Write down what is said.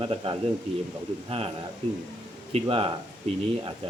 มาตรการเรื่อง PM 2.5 นะฮะซึ่งคิดว่าปีนี้อาจจะ